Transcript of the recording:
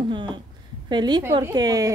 Feliz porque